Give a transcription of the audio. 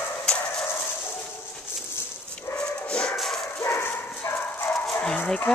There they go.